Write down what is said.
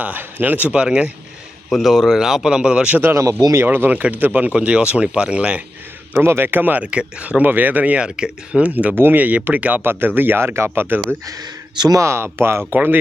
நினச்சி பாருங்கள், இந்த ஒரு 40-50 வருஷத்தில் நம்ம பூமி எவ்வளோ தூரம் கெடுத்துருப்பான்னு கொஞ்சம் யோசனை பண்ணி பாருங்களேன். ரொம்ப வெக்கமாக இருக்குது, ரொம்ப வேதனையாக இருக்குது. இந்த பூமியை எப்படி காப்பாற்றுறது, யார் காப்பாற்றுறது? சும்மா குழந்தை.